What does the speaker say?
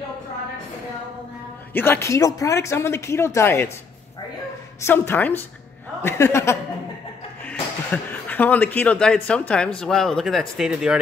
Products available now. You got keto products? I'm on the keto diet. Are you? Sometimes. Oh. I'm on the keto diet sometimes. Wow, look at that state-of-the-art.